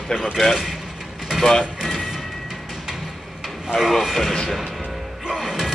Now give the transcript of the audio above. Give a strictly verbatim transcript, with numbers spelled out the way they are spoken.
Him a bit, but I will finish him.